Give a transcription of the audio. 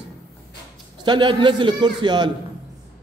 استنى تنزل الكرسي يا قلب.